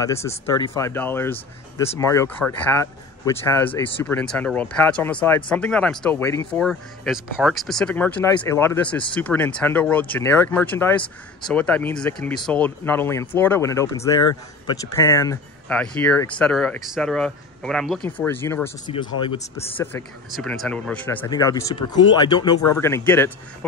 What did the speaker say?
This is $35. This Mario Kart hat, which has a Super Nintendo World patch on the side. Something that I'm still waiting for is park-specific merchandise. A lot of this is Super Nintendo World generic merchandise. So what that means is it can be sold not only in Florida when it opens there, but Japan, here, et cetera, et cetera. And what I'm looking for is Universal Studios Hollywood specific Super Nintendo World merchandise. I think that would be super cool. I don't know if we're ever gonna get it, but